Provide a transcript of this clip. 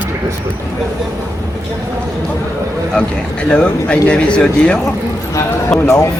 Okay. Hello, my name is Odile. Oh no.